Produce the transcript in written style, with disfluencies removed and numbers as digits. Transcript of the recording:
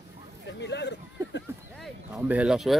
Es milagro. Hombre, es la suerte.